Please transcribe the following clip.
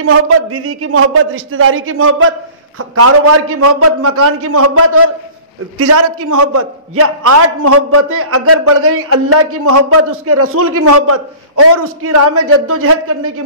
मोहब्बत, बीवी की मोहब्बत, रिश्तेदारी की मोहब्बत, कारोबार की मोहब्बत, मकान की मोहब्बत और तिजारत की मोहब्बत, यह 8 मोहब्बतें अगर बढ़ गई, अल्लाह की मोहब्बत, उसके रसूल की मोहब्बत और उसकी राह में जद्दोजहद करने की।